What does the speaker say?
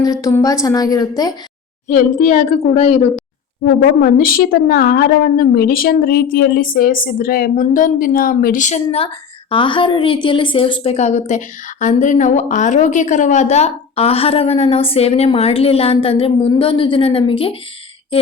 ಅಂದರೆ ತುಂಬ ಚೆನ್ನಾಗಿರುತ್ತೆ, ಹೆಲ್ತಿಯಾಗಿ ಕೂಡ ಇರುತ್ತೆ. ಒಬ್ಬ ಮನುಷ್ಯ ತನ್ನ ಆಹಾರವನ್ನು ಮೆಡಿಷನ್ ರೀತಿಯಲ್ಲಿ ಸೇವಿಸಿದ್ರೆ ಮುಂದೊಂದು ದಿನ ಮೆಡಿಷನ್ನ ಆಹಾರ ರೀತಿಯಲ್ಲಿ ಸೇವಿಸಬೇಕಾಗುತ್ತೆ. ಅಂದರೆ ನಾವು ಆರೋಗ್ಯಕರವಾದ ಆಹಾರವನ್ನು ನಾವು ಸೇವನೆ ಮಾಡಲಿಲ್ಲ ಅಂತಂದರೆ ಮುಂದೊಂದು ದಿನ ನಮಗೆ.